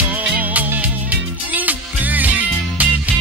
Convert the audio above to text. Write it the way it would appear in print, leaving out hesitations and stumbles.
Ooh, baby.